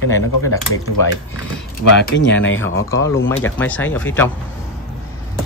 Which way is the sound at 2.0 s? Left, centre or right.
Left.